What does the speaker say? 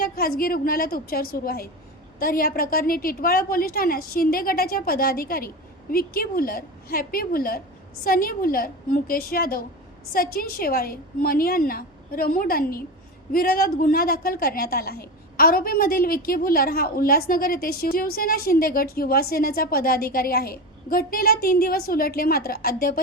खासगी रुग्णालयात उपचार सुरू आहेत. तर या प्रकरणी टिटवाळा पोलीस ठाण्यात शिंदे गटाच्या पदाधिकारी विक्की भुलर, हॅपी भुलर, सनी भुलर, मुकेश यादव, सचिन शेवाळे, मनी अण्णा, रमू डन्नी विरोधात गुन्हा दाखल करण्यात आला आहे. आरोपीमधील विक्की भुलर हा उल्हासनगर येथे शिवसेना शिंदे गट युवा सेनेचा पदाधिकारी आहे. घटनेला 3 दिवस उलटले, मात्र अद्याप.